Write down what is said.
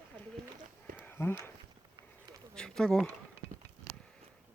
안 되겠는데? 어? 춥다고.